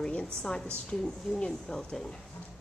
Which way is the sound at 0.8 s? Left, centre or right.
Centre.